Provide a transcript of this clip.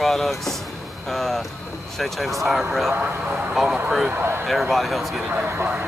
Products, Shay Chavis Tire Prep, all my crew, everybody helps get it done.